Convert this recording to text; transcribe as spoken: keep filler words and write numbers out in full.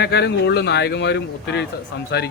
ക്കാളും കൂടുതൽ നായകന്മാരും ഒത്തിരി സ- സംസാരിക്കും.